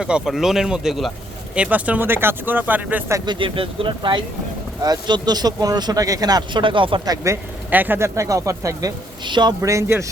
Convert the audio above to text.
টাকা অফার লোনের মধ্যে এগুলা। এই পাঁচটার মধ্যে কাজ করা পার্টি ড্রেস থাকবে, যে ড্রেসগুলোর প্রাইস 1400-1500 টাকা, এখানে 800 টাকা অফার থাকবে, 1000 টাকা অফার থাকবে। সব রেঞ্জের।